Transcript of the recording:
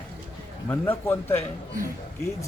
म्हणणं कोणतं आहे की?